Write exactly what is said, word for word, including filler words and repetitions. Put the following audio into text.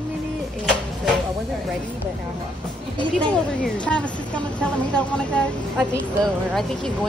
Minute, and so I wasn't ready, but now I'm people over here. Travis is gonna tell him he don't want to go. I think so, or I think he's going.